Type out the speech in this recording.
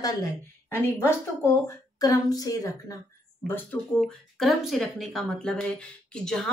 लय, यानी वस्तु को क्रम से रखना। वस्तु को क्रम से रखने का मतलब है कि जहां।